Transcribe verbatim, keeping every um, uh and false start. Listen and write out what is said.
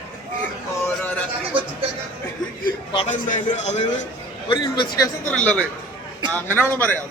ഓരോരോ പടം എന്തായാലും, അതായത് ഒരു ഇൻവെസ്റ്റിഗേഷൻ ത്രില്ലർ, അങ്ങനെ വേണം പറയാം.